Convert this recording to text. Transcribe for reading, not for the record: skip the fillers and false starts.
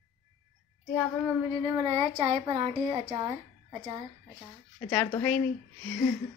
तो यहाँ पर मम्मी जी ने बनाया चाय पराठे अचार अचार अचार। अचार तो है ही नहीं।